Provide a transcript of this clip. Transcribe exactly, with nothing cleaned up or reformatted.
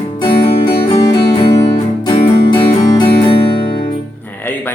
အဲအဲ့ဒီပိုင်း။